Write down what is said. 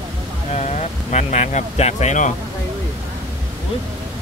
ครับ มันๆ ครับ จากไสเนาะ